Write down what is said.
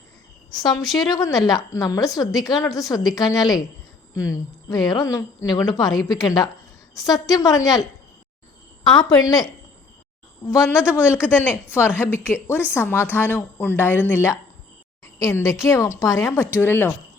സംശയരോഗമൊന്നല്ല, നമ്മൾ ശ്രദ്ധിക്കാനടുത്ത് ശ്രദ്ധിക്കാഞ്ഞാലേ. വേറൊന്നും എന്നെ കൊണ്ട് പറയിപ്പിക്കണ്ട. സത്യം പറഞ്ഞാൽ ആ പെണ്ണ് വന്നത് മുതൽക്ക് തന്നെ ഫർഹബിക്ക് ഒരു സമാധാനവും ഉണ്ടായിരുന്നില്ല. എന്തൊക്കെയാവും പറയാൻ പറ്റൂലല്ലോ.